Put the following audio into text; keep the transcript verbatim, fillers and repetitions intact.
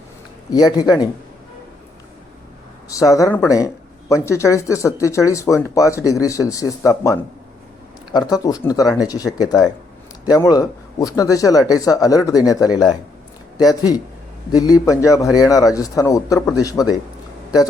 या ठिकाणी साधारणपणे पंचेचाळीस ते सत्तेचाळीस पॉईंट पाच डिग्री सेल्सिअस तापमान अर्थात उष्णता राहण्याची शक्यता आहे. त्यामुळं उष्णतेच्या लाटेचा अलर्ट देण्यात आलेला आहे. त्यातही दिल्ली, पंजाब, हरियाणा, राजस्थान व उत्तर प्रदेशमध्ये त्याचा.